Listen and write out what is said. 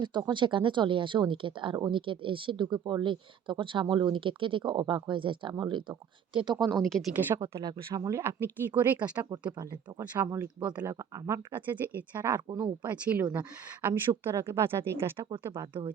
তখন সেখানে চলে আসে অনিকেত। আর অনিকেত এসে ঢুকে পড়লে তখন শ্যামলী অনিকেতকে দেখে অবাক হয়ে যায়। শ্যামলী তখন অনিকেত জিজ্ঞাসা করতে লাগলো, শ্যামলী আপনি কি করে এই কাজটা করতে পারলেন? তখন শ্যামলী বলতে লাগলো, আমার কাছে যে এছাড়া আর কোনো উপায় ছিল না, আমি শুক্তারাকে বাঁচাতে এই কাজটা করতে বাধ্য হয়েছি।